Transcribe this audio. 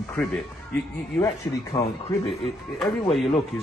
Crib it. You actually can't crib it. Everywhere you look is